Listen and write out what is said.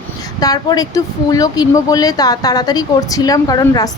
তারপর একটু ফুলও কিনবো বলে তাড়াতাড়ি করছিলাম, কারণ রাস্তা।